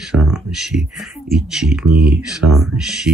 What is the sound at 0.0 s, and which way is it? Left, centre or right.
Speech, centre.